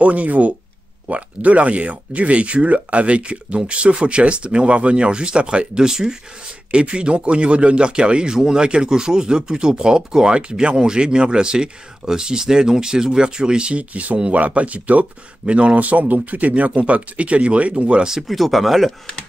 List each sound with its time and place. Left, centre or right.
0.0 s speech: right
5.9 s speech: centre
6.7 s speech: right
18.2 s speech: centre